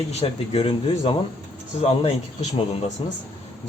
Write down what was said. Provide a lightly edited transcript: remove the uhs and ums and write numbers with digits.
İşareti göründüğü zaman siz anlayın ki kış modundasınız.